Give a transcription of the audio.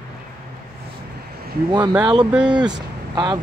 You want Malibus? I've